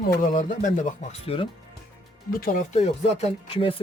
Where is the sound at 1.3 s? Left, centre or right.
Left.